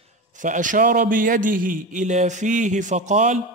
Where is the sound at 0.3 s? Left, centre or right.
Right.